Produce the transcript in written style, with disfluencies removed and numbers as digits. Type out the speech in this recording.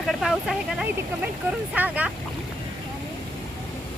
पाऊस आहे का नाही ते कमेंट करून सांगा. आणि.